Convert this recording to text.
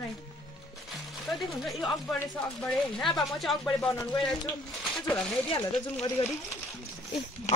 त देख्नुहुन्छ यो अकबरे छ, अकबरे होइन। अब म चाहिँ अकबरे बनाउनु गइरहेको छु। त्यो झोलामा ल्याइदिइहाल त जुम गरी गरी। ए।